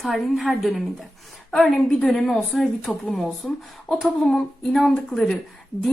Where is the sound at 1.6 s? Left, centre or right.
Centre.